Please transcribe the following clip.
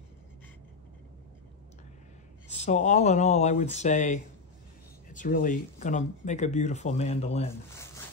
So all in all, I would say it's really going to make a beautiful mandolin.